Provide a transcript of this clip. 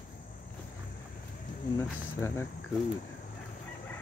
Una saracura.